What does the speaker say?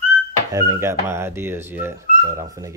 Haven't got my ideas yet, but I'm finna